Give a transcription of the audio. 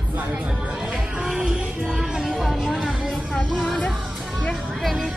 Paneer salmon, abu salmon udah ya, ini.